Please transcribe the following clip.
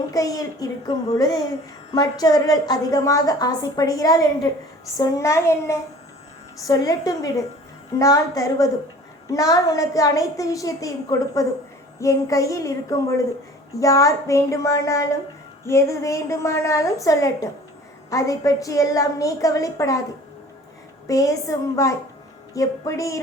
கையில் இருக்கும் பொழுது மற்றவர்கள் அதிகமாக ஆசைப்படுகிறாள் என்று சொன்னால் என்ன? சொல்லட்டும் விடு. நான் தருவதும் நான் உனக்கு அனைத்து விஷயத்தையும் கொடுப்பதும் என் கையில் இருக்கும் பொழுது யார் வேண்டுமானாலும் எது வேண்டுமானாலும் சொல்லட்டும். அதை பற்றி எல்லாம் நீ கவலைப்படாதே. பேசும் வாய் எப்படி.